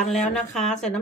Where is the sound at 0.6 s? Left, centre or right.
Centre.